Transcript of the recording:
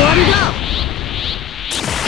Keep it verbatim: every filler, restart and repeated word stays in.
わりだ。